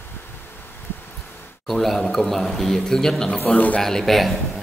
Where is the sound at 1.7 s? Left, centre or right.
Centre.